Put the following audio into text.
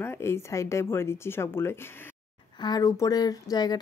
এই সাইডটায় ভরে দিচ্ছি সবগুলোই। আর উপরের জায়গাটা।